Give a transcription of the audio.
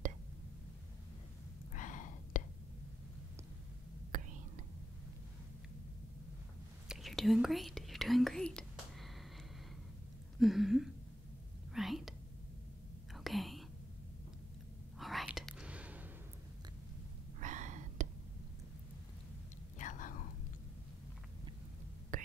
Red, green. You're doing great. You're doing great. Mm hmm. Right? Okay. All right. Red, yellow, green.